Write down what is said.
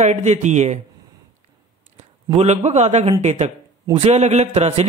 Ride देती है। वो लगभग आधा घंटे तक उसे अलग अलग तरह से।